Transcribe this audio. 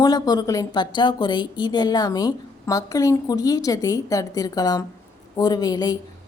மூலப்பொருட்களின் பற்றாக்குறை இதெல்லாமே மக்களின் குடியேற்றத்தை தடுத்திருக்கலாம். ஒருவேளை.